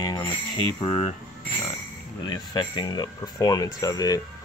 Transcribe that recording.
On the paper, not really affecting the performance of it.